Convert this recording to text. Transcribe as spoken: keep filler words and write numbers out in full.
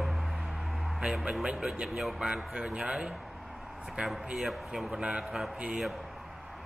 ហើយអម្បាញ់មិញដូចញាតិញោមបានឃើញហើយ សកម្មភាពខ្ញុំកណាអាត្មាភាព។